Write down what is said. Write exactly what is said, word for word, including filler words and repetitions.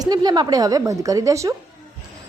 ગેસની ફ્લેમ આપણે હવે બંધ કરી દઈશું.